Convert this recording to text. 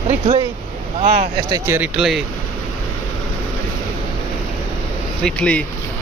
Ridley. Ah, STJ Ridley. Ridley.